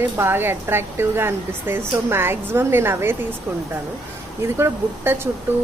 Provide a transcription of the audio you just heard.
బాగా అట్రాక్టివ్గా అనిపిస్తాయి. సో మ్యాక్సిమం నేను అవే తీసుకుంటాను. ఇది కూడా బుట్ట చుట్టూ.